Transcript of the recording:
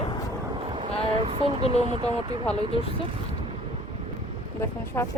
আর ফুলগুলো মোটামুটি ভালোই ধরছে। দেখেন সাথে।